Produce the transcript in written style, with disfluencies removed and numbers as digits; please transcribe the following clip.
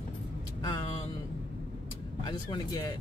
I just want to get